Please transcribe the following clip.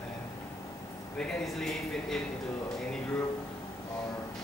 And they can easily fit in into any group or.